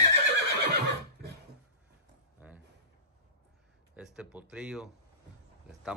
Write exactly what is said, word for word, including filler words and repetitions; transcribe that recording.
Eh. Este potrillo le estamos